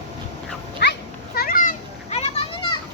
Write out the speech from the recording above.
Ay Saruhan arabanın.